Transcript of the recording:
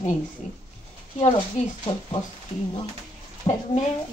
Mesi. Io l'ho visto il postino. Per me.